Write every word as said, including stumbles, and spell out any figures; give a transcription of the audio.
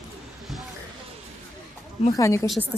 Механіка.